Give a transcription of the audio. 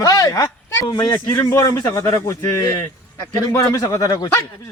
হ্যাঁ? মাইয়া কিরম বড় মিছা কথাটা কইছে, কিরম বড় মিছা কথাটা কইছে।